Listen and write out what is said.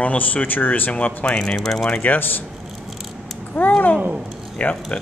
Coronal suture is in what plane? Anybody want to guess? Coronal. Yep, that's